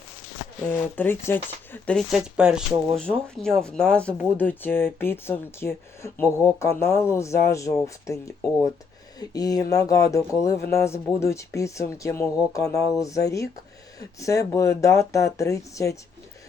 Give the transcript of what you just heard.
31 жовтня в нас будуть підсумки мого каналу за жовтень. От. І нагадую, коли в нас будуть підсумки мого каналу за рік, це буде дата 30.